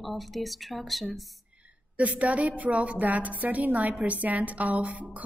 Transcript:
Of distractions. The study proved that 39% of